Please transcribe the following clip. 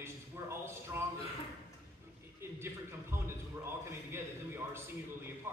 We're all stronger in different components when we're all coming together than we are singularly apart.